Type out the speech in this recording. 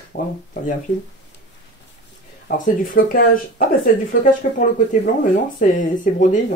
Wow, il y a un fil. Alors c'est du flocage. Ah bah c'est du flocage que pour le côté blanc. Le noir c'est brodé.